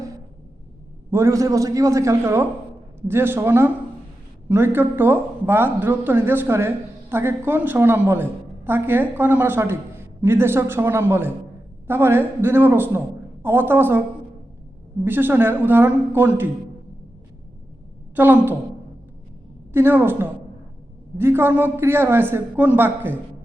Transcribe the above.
বহুনির্বাচনী প্রশ্ন কী বলছে খেয়াল করো, যে সর্বনাম নৈকট্য বা দূরত্ব নির্দেশ করে তাকে কোন সর্বনাম বলে? তাকে ক নম্বর সঠিক, নির্দেশক সর্বনাম বলে। তারপরে 2 নম্বর প্রশ্ন, অবস্থাবাচক বিশেষণের উদাহরণ কোনটি? চলন্ত। 3 নম্বর প্রশ্ন, দ্বিকর্মক্রিয়া রয়েছে কোন বাক্যে?